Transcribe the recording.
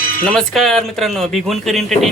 नमस्कार मित्रांनो, भिगवणकर.